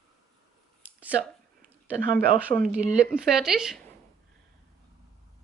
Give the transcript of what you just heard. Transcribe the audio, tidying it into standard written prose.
So, dann haben wir auch schon die Lippen fertig.